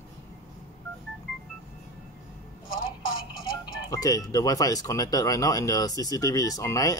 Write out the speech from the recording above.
Okay, the Wi-Fi is connected right now and the CCTV is online.